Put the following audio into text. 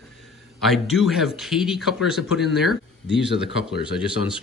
I do have Kadee couplers I put in there. These are the couplers. I just